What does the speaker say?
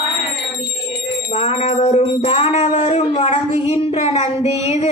வானவரும் தானவரும் வணங்குகின்ற நந்தி இது.